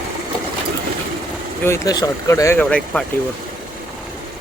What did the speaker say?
यो इथलं शॉर्टकट आहे एक पाठीवर.